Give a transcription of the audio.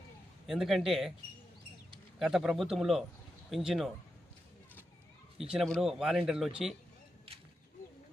ఎందుకంటే గత ప్రభుత్వంలో పింఛను ఇచ్చినప్పుడు వాలంటీర్లు వచ్చి.